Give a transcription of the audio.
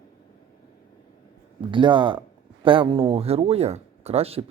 Для певного героя краще.